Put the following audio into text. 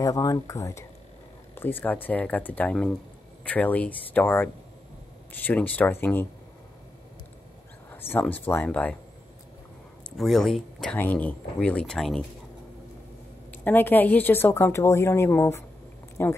Have on? Good. Please God say I got the diamond traily star, shooting star thingy. Something's flying by. Really tiny, really tiny. And I can't, he's just so comfortable, he don't even move. He don't